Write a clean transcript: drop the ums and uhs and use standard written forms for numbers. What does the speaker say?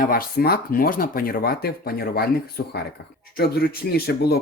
На ваш смак можна панірувати в панірувальних сухариках. Щоб зручніше було